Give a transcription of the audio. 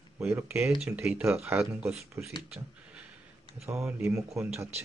뭐 이렇게 지금 데이터가 가는 것을 볼 수 있죠. 그래서 리모컨 자체.